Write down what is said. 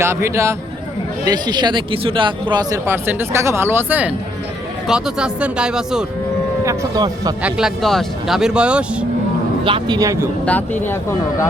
গাভীটা দেশির সাথে কিছুটা ক্রসের পার্সেন্টেজ। কাকা ভালো আছেন? কত চাচ্ছেন গাই বাছুর? 110। 1,10,000। গাভীর বয়স? দাঁতি নাই কেউ। দাঁতিনি এখনো।